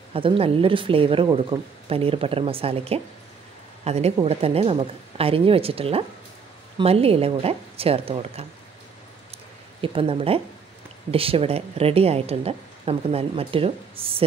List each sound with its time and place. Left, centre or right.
0.1 s a woman's voice: right
9.8 s a woman's voice: right